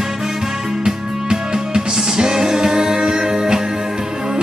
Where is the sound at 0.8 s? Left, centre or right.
Right.